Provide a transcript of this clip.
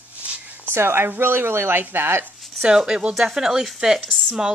So I really, really like that. So it will definitely fit small.